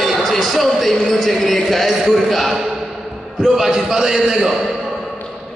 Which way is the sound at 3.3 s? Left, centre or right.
Centre.